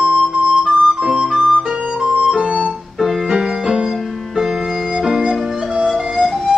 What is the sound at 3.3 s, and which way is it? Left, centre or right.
Music, centre.